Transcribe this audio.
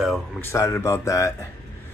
So I'm excited about that.